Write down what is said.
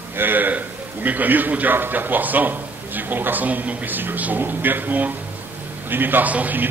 O mecanismo de atuação, de colocação num princípio absoluto dentro de uma limitação finita.